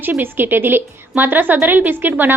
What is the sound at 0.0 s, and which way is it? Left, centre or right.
A woman's voice, right.